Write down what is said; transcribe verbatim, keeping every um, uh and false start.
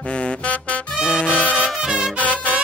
(no speech)